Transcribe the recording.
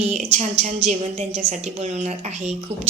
मी छान छान जेवण त्यांच्यासाठी बनवणार आहे. खूप.